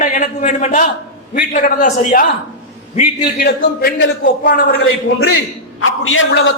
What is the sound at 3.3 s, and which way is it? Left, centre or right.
A man's voice, left.